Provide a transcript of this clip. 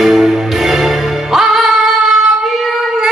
Había un